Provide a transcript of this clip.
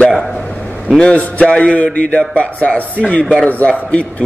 Dah. Nescaya didapat saksi barzakh itu.